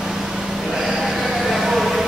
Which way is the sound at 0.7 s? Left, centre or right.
Centre.